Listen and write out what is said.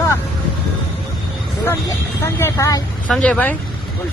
સંજયભાઈ. સંજયભાઈ.